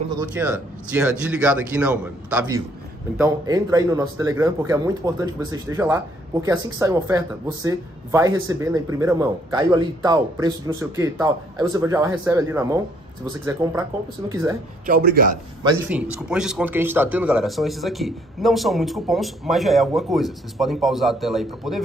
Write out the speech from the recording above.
Computador tinha desligado aqui, não, mano, tá vivo. Então entra aí no nosso Telegram, porque é muito importante que você esteja lá, porque assim que sair uma oferta, você vai recebendo em primeira mão. Caiu ali tal, preço de não sei o que e tal, aí você vai já lá, recebe ali na mão. Se você quiser comprar, compra. Se não quiser, tchau, obrigado. Mas enfim, os cupons de desconto que a gente tá tendo, galera, são esses aqui. Não são muitos cupons, mas já é alguma coisa. Vocês podem pausar a tela aí pra poder ver.